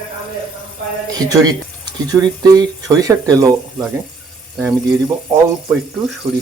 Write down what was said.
খিচুড়িতেই সরিষার তেলও লাগে, তাই আমি দিয়ে দিব অল্প একটু।